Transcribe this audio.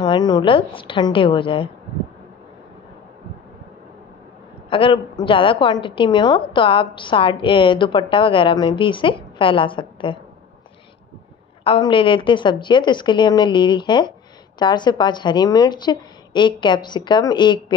हमारे नूडल्स ठंडे हो जाए। अगर ज़्यादा क्वांटिटी में हो तो आप दुपट्टा वगैरह में भी इसे फैला सकते हैं। अब हम ले लेते हैं सब्जियां। तो इसके लिए हमने ले ली है 4 से 5 हरी मिर्च, 1 कैप्सिकम, 1।